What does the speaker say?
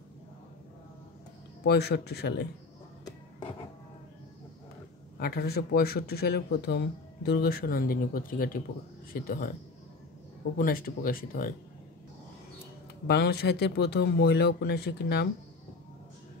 1865 সালে। 1865 সালে প্রথম দুর্গেশনন্দিনী পত্রিকাটি প্রকাশিত হয়, উপন্যাসটি প্রকাশিত হয়। বাংলা সাহিত্যের প্রথম মহিলা ঔপন্যাসিকের নাম?